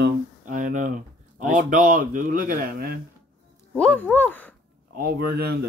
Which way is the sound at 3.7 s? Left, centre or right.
Centre.